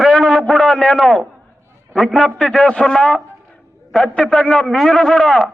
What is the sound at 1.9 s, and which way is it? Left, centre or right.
A man's voice, centre.